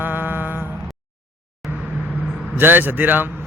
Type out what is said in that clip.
Jay Satiram.